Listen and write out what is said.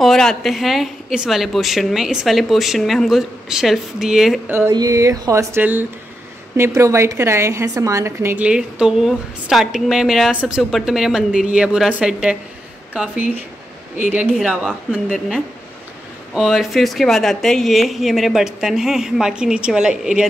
और आते हैं इस वाले पोर्शन में। इस वाले पोर्शन में हमको शेल्फ दिए, ये हॉस्टल ने प्रोवाइड कराए हैं सामान रखने के लिए। तो स्टार्टिंग में मेरा सबसे ऊपर तो मेरा मंदिर ही है, पूरा सेट है, काफ़ी एरिया घेरा हुआ मंदिर ने। और फिर उसके बाद आता है ये मेरे बर्तन हैं। बाकी नीचे वाला एरिया।